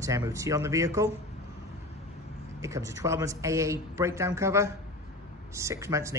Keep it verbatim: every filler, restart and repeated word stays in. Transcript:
M O T on the vehicle. It comes with twelve months A A breakdown cover, six months.